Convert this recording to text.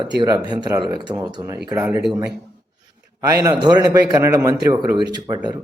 తీవ్ర అభ్యంతరాలు వ్యక్తమవుతున్నాయి. ఇక్కడ ఆల్రెడీ ఉన్నాయి. ఆయన ధోరణిపై కన్నడ మంత్రి ఒకరు విరుచుకుపడ్డారు.